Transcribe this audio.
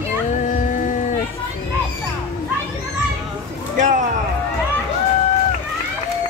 Ja.